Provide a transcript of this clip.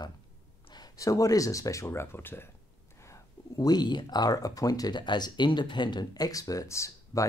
So what is a Special Rapporteur? We are appointed as independent experts by